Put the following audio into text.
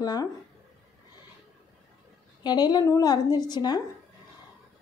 இடையில நூல் அறுந்துருச்சுன்னா.